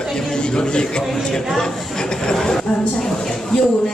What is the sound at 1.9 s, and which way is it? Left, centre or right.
Speech, left.